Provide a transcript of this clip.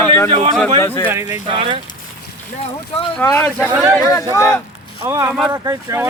નુકસાન થશે. હવે અમારે કઈ કહેવાનું.